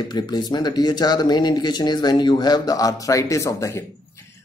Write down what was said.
Hip replacement. The THR, the main indication is when you have the arthritis of the hip.